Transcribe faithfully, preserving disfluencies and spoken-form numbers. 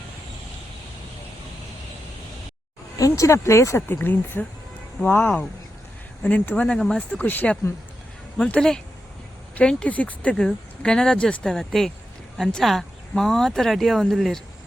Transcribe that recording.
ಎಂಚಿನ ಪ್ಲೇಸ್ ಅತ್ತೆ Green's. Wow, ಒಂದೆನ್ ತೂವನಗ ಮಸ್ತ್ ಖುಷಿ ಆಪುಂಡು. ಮುಲ್ತುಲೆ ಟ್ವೆಂಟಿ ಸಿಕ್ಸ್ತ್ಗ್ ಗಣರಾಜ್ಯೋತ್ಸವತೆ, ಅಂಚ ಮಾತ ರೆಡಿ ಆವೊಂದುಲ್ಲೆರ್.